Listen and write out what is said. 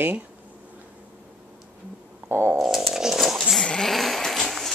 Oh.